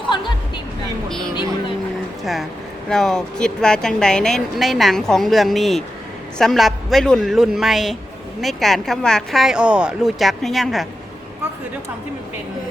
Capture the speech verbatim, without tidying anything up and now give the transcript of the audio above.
คนก็ดีเหมือนกัน ดีหมดเลย ดีหมดเลย อืมค่ะ เราคิดว่าจังใดในในหนังของเรื่องนี้สำหรับวัยรุ่นรุ่นใหม่ในการคำว่าค่ายอ้อรู้จักหรือยังค่ะ ก็คือด้วยความที่มันเป็น